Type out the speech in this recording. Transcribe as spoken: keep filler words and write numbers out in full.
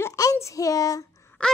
Ends here.